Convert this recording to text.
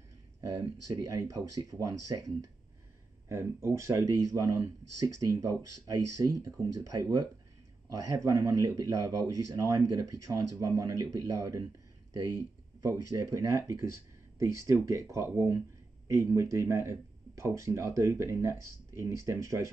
So it only pulses it for 1 second. Also, these run on 16 volts AC according to the paperwork. I have run them on a little bit lower voltages, and I'm going to be trying to run one a little bit lower than the voltage they're putting out, because these still get quite warm even with the amount of pulsing that I do. But then that's in this demonstration.